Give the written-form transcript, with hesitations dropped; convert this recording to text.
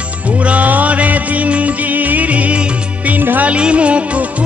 সুৰৰে জিঞ্জিৰি পিন্ধালি মোক।